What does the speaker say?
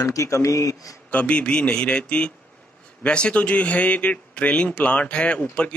धन की कमी कभी भी नहीं रहती। वैसे तो जो है एक ट्रेलिंग प्लांट है, ऊपर की।